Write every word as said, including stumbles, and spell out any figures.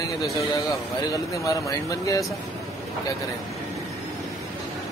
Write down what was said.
तो ऐसा हो जाएगा। हमारी गलती, हमारा माइंड बन गया ऐसा, क्या करें।